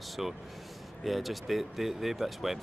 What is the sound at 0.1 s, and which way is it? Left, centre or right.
Speech, centre.